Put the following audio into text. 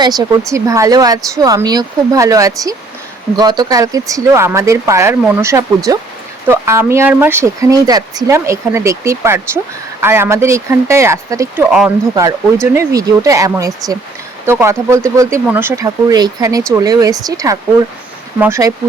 আশা করছি ভালো আছো, আমিও খুব ভালো আছি। গতকালকে ছিল আমাদের পাড়ার মনসা পুজো, তো আমি আর মা সেখানেই যাচ্ছিলাম। এখানে দেখতেই পারছো। আর আমাদের এখানটায় রাস্তাটা একটু অন্ধকার, ওই জন্য ভিডিওটা এমন এসছে। তো কথা বলতে বলতে মনসা ঠাকুর এইখানে চলেও এসছি। ঠাকুর মশাই।